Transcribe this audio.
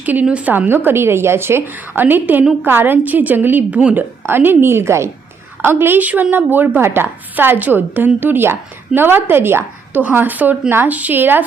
મુશ્કેલીનો સામનો કરી રહ્યા છે અને તેનું કારણ છે જંગલી ભૂંડ અને નીલગાય. અંકલેશ્વરના બોરભાઠા, સાજોદ, ધંતુરિયા, નવાતરિયા તો હાંસોટના શેરા.